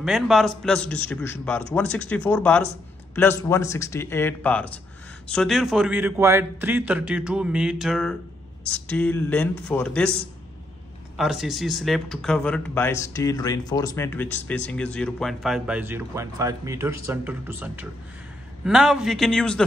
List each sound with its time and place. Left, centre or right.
0.0 s speech: centre
11.1 s speech: centre